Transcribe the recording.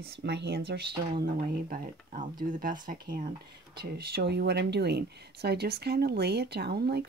My hands are still in the way, but I'll do the best I can to show you what I'm doing. So I just kind of lay it down like